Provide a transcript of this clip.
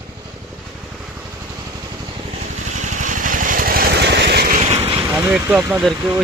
আমি একটু আপনাদেরকে ওই